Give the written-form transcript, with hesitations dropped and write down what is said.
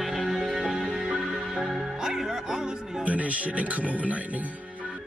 I ain't heard. I don't listen to y'all. Man, that shit didn't come overnight, nigga.